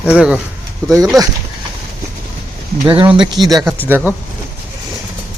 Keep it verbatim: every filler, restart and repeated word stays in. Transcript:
এ দেখো কোথায় গেল, ব্যাগের মধ্যে কি দেখাচ্ছি দেখো।